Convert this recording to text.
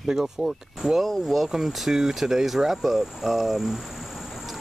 Big old fork. Well, welcome to today's wrap-up.